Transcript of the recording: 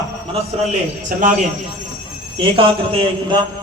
ಮನಸ್ಸಿನಲ್ಲಿ ಚೆನ್ನಾಗಿ ಏಕಾಗ್ರತೆಯಿಂದ.